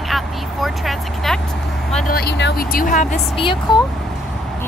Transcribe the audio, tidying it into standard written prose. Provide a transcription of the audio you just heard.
At the Ford Transit Connect, wanted to let you know we do have this vehicle.